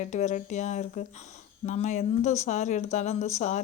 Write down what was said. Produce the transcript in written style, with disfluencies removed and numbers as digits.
வெரைட்டியாக இருக்குது. நம்ம எந்த சாரி எடுத்தாலும் அந்த சாரி.